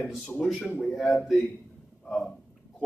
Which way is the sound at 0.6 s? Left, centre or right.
Left.